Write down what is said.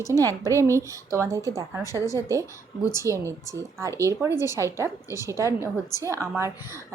জন্য একবারে আমি তোমাদেরকে দেখানোর সাথে সাথে গুছিয়ে নিচ্ছি। আর এরপরে যে শাড়িটা সেটা হচ্ছে আমার।